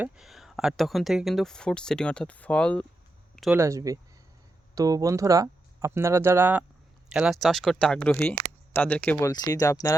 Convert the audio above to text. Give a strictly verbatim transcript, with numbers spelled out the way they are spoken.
আর তখন থেকে কিন্তু ফুড সেটিং অর্থাৎ ফল চলে আসবে। তো বন্ধুরা, আপনারা যারা এলাচ চাষ করতে আগ্রহী তাদেরকে বলছি যে আপনারা।